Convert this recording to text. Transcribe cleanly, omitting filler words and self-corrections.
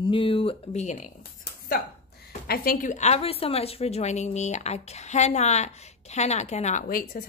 New beginnings. So I thank you ever so much for joining me. I cannot, cannot, cannot wait to